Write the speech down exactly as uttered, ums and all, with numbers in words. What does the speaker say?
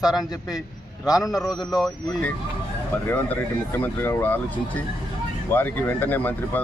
అని చెప్పి రానున్న రోజుల్లో ఈ మరి రేవంత్ రెడ్డి ముఖ్యమంత్రి గారు కూడా ఆలోచించి వారికి వెంటనే మంత్రి పదవి.